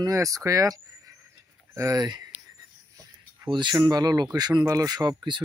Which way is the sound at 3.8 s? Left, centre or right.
Right.